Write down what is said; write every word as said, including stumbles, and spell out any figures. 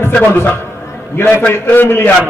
Seconde sax ñu lay fay un milliard.